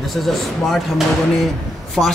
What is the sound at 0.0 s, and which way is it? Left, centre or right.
Speech, centre.